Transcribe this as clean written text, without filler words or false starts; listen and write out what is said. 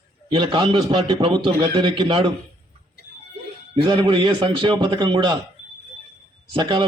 ఇలా కాంగ్రెస్ పార్టీ ప్రభుత్వం గద్దెనెక్కినాడు నిజానికి కూడా ఏ సంక్షేమ పథకం కూడా సకాలంలో.